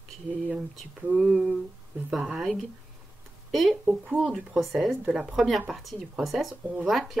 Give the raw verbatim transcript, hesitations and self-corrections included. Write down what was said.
qui est un petit peu vague. Et au cours du process, de la première partie du process, on va